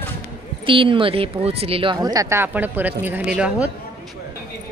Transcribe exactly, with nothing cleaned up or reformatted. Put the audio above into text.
तीन मध्ये पोहोचलेलो आहोत. आता आपण परत निघालेलो आहोत.